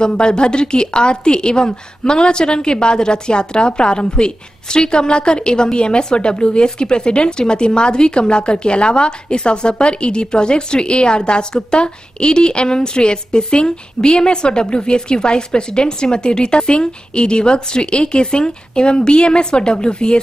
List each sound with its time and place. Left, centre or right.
0.2 s a woman's voice: left